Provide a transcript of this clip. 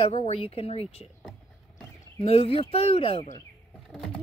Over where you can reach it. Move your food over.